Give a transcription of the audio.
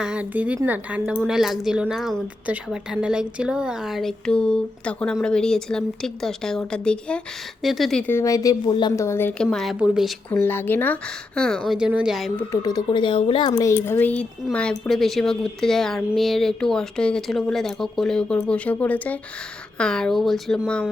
আর দিদির না ঠান্ডা মনে হয় লাগছিলো না, আমাদের তো সবার ঠান্ডা লাগছিলো। আর একটু তখন আমরা বেরিয়েছিলাম ঠিক 10টা 11টার দিকে। যেহেতু দিদির বাড়িতে বললাম তোমাদেরকে মায়াপুর বেশিক্ষণ লাগে না, হ্যাঁ ওই জন্য জায়মপুর টোটোতে করে যাবো বলে আমরা এইভাবেই মায়াপুরে বেশিরভাগ ঘুরতে যাই। আর মেয়ের একটু কষ্ট হয়ে গেছিলো বলে দেখো কোলের উপর বসে পড়েছে। আর ও বলছিলো মা।